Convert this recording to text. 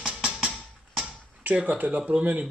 Čekate da promeni.